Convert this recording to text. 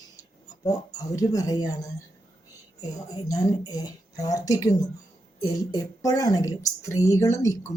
അപ്പോൾ അവർ പറയാണ്, ഞാൻ പ്രാർത്ഥിക്കുന്നു, എപ്പോഴാണെങ്കിലും സ്ത്രീകൾ നിൽക്കും.